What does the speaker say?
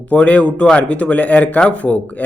উপরে উঠো আরবিতে বলে এরকাব ফোক।